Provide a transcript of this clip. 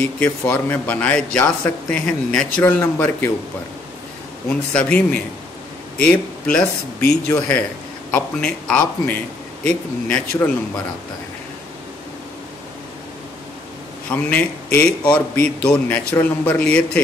के फॉर्म में बनाए जा सकते हैं नेचुरल नंबर के ऊपर, उन सभी में a plus B जो है अपने आप में एक नेचुरल नंबर आता है। हमने a और b दो नेचुरल नंबर लिए थे।